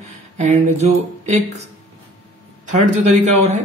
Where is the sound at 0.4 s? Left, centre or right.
Right.